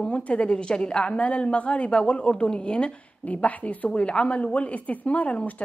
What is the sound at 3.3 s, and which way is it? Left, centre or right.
Speech, left.